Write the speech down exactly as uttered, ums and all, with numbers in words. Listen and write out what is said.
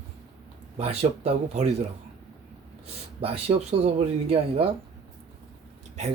맛이 없다고 버리더라고. 맛이 없어서 버리는 게 아니라.